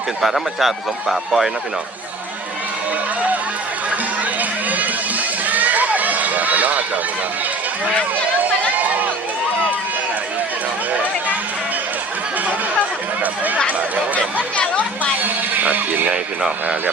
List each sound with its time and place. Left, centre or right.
0.2 s a man's voice: centre
4.4 s run: right
8.7 s run: right
15.2 s speech: right